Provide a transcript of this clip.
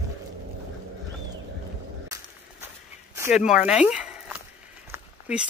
Good morning. We